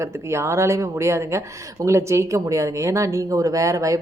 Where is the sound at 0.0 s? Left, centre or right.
Right.